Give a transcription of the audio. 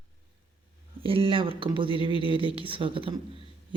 എല്ലാവർക്കും പുതിയൊരു വീഡിയോയിലേക്ക് സ്വാഗതം.